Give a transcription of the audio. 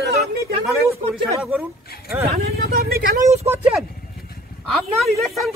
আপনি কেন ইউজ করছেন? করুন। জানেন না তো আপনি কেন ইউজ করছেন? আপনার ইলেকশন।